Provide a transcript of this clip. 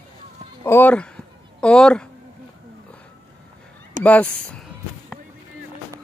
और बस।